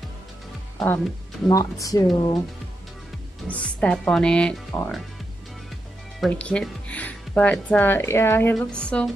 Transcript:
not to step on it or break it. But yeah, he looks so